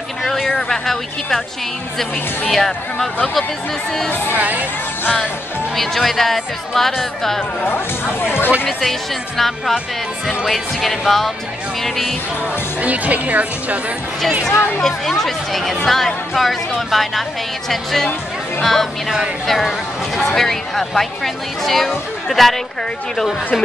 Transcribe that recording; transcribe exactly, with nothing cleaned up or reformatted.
Earlier about how we keep out chains and we, we uh, promote local businesses. Right. Um, we enjoy that. There's a lot of um, organizations, nonprofits, and ways to get involved in the community. And you take care of each other? Just, it's interesting. It's not cars going by not paying attention. Um, you know, they're, it's very uh, bike friendly too. Did that encourage you to, to